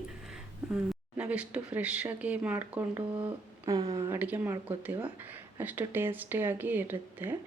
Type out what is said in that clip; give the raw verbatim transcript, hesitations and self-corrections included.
ನಾವೆಷ್ಟು ಫ್ರೆಶ್ಶಾಗಿ ಮಾಡಿಕೊಂಡು ಅಡುಗೆ ಮಾಡ್ಕೋತೀವೋ ಅಷ್ಟು ಟೇಸ್ಟಿಯಾಗಿ ಇರುತ್ತೆ.